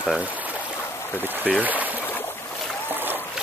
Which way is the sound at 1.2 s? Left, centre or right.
Right.